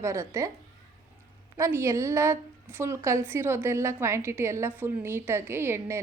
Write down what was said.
ಬರುತ್ತೆ. ನಾನು ಎಲ್ಲ ಫುಲ್ ಕಲಸಿರೋದೆಲ್ಲ ಕ್ವಾಂಟಿಟಿ ಎಲ್ಲ ಫುಲ್ ನೀಟಾಗಿ ಎಣ್ಣೆ.